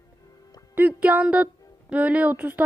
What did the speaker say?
Dükkanda böyle 30.